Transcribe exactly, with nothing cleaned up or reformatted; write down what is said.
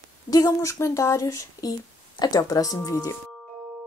Digam-me nos comentários e até ao próximo vídeo.